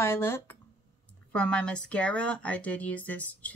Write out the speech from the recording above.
Eye look. For my mascara, I did use this